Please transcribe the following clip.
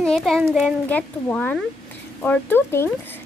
It and then get one or two things.